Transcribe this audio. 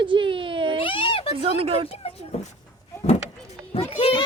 Böceği. Biz onu gördük. Bakayım.